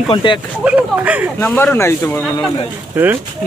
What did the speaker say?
Contact নাম্বারও নাই তোমার, মনে হয় নাই। হ্যাঁ?